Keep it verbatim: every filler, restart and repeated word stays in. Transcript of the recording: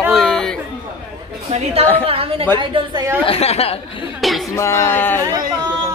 Ako eh. Balita ko marami nag-idol sa'yo. Smile.